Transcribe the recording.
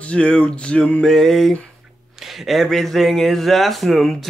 Do to me. Everything is awesome.